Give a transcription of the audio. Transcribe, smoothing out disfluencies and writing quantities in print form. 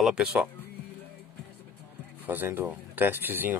Fala pessoal, fazendo um testezinho.